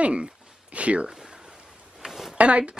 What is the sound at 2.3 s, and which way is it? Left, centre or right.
Speech, right.